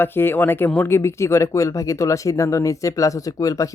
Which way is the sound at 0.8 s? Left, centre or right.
Left.